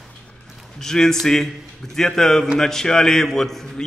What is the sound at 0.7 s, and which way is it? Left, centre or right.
A man's voice, centre.